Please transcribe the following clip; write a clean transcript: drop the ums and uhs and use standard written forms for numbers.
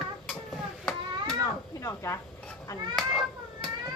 พี่น้อง พี่น้องจ๋า อัน